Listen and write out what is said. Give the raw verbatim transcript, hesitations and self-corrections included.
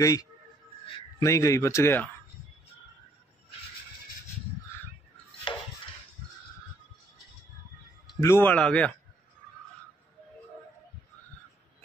गई नहीं गई, बच गया। ब्लू वाला आ गया।